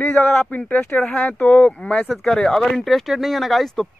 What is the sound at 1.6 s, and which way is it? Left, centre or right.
Speech, centre.